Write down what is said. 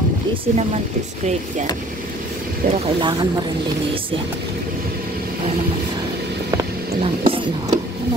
Easy naman to scrape yan. Pero kailangan mo rin linisin. Para naman walang snow. Ano?